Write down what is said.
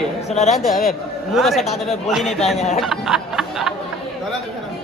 सुना रहे थे, अबे मुंह में सटा दे, बोल ही नहीं पाएंगे।